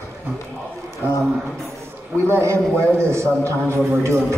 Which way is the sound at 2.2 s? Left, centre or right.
Right.